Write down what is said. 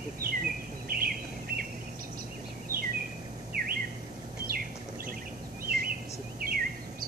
Sit.